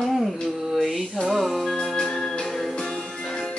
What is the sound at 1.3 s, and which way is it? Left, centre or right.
Music, centre.